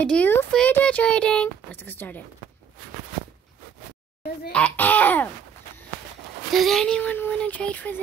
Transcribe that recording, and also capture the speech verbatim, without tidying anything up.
Do fidget trading. Let's get started. Does, it? Does anyone want to trade for this?